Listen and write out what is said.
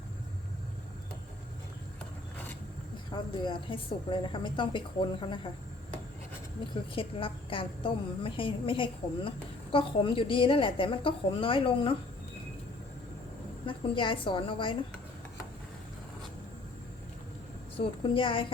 เขาเดือดให้สุกเลยนะคะ ไม่ต้องไปคนเขานะคะ นี่คือเคล็ดลับการต้มไม่ให้ขมเนาะก็ขมอยู่ดีนั่นแหละ แต่มันก็ขมน้อยลงเนาะ นะคุณยายสอนเอาไว้เนาะ สูตรคุณยายค่ะ